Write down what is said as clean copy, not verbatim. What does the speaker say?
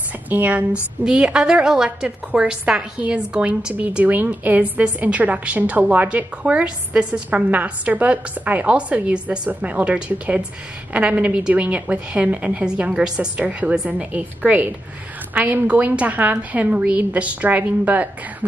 And the other elective course that he is going to be doing is this Introduction to Logic course. This is from Masterbooks. I also use this with my older two kids, and I'm going to be doing it with him and his younger sister who is in the 8th grade. I am going to have him read the Striving book.